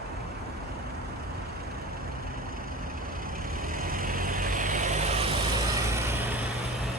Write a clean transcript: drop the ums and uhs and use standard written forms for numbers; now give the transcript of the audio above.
(no speech)